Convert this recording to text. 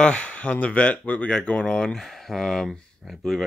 On the Vette, what we got going on, I believe I